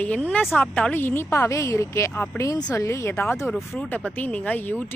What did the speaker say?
என்ன சாப்பிட்டாலும் இனிப்பாகவே இருக்கே அப்படின்னு சொல்லி ஏதாவது ஒரு ஃப்ரூட்டை பற்றி நீங்கள்.